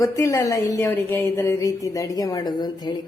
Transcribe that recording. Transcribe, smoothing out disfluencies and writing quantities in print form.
ಗೊತ್ತಿಲ್ಲಲ್ಲ ಇಲ್ಲಿ ಅವರಿಗೆ ಇದರ ರೀತಿದ ಅಡಿಗೆ ಮಾಡೋದು ಅಂತ ಹೇಳಿ.